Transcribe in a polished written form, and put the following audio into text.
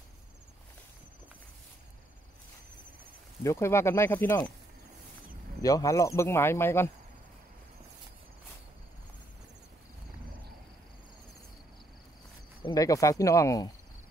เดี๋ยวค่อยว่ากันใหม่ครับพี่น้อง เดี๋ยวหาเลาะเบิ่งหมายใหม่ก่อน จั่งใดก็ฝากพี่น้อง